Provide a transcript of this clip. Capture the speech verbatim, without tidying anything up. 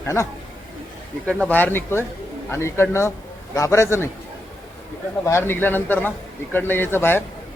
है ना? इकडनं बाहेर निघतोय आणि इकडनं घाबरायचं नाही. इकडनं बाहेर निघाल्यानंतर ना इकडनं यायचं बाहेर.